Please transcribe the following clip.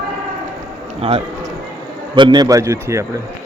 આ બંને બાજુથી આપણે.